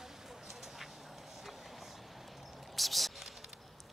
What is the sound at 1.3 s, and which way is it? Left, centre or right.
Vehicle, centre.